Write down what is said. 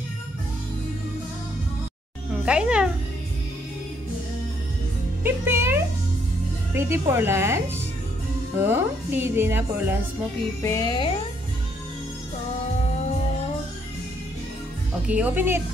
Kain na. Prepare. Ready for lunch? Oh, ready na for lunch mo, Piper. Oh. Okay, open it.